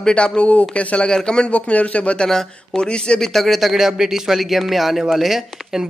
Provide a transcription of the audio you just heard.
Update आप लोगों को कैसा लगा कमेंट बॉक्स में जरूर से बताना, और इससे भी तगड़े तगड़े अपडेट इस वाली गेम में आने वाले हैं। एंड।